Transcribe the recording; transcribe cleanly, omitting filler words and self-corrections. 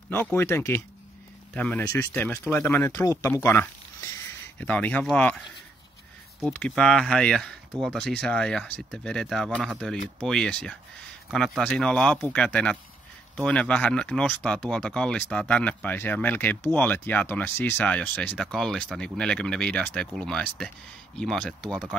No kuitenkin tämmönen systeemi, jos tulee tämmönen truutta mukana. Ja tää on ihan vaan putki päähän ja tuolta sisään ja sitten vedetään vanhat öljyt pois. Ja kannattaa siinä olla apukätenä. Toinen vähän nostaa tuolta, kallistaa tänne päin. Siellä melkein puolet jää tonne sisään, jos ei sitä kallista niin kuin 45 asteen kulmaa ja sitten imaset tuolta.